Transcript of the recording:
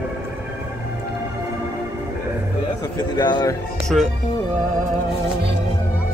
Yeah, that's a $50 trip.